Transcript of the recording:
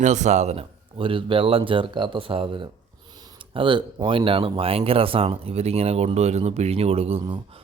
സാധനം, ഒരു വെള്ളം ചേർക്കാത്ത സാധനം, അത് പോയിന്റാണ്. ഭയങ്കര രസമാണ്. ഇവരിങ്ങനെ കൊണ്ടുവരുന്നു, പിഴിഞ്ഞു കൊടുക്കുന്നു.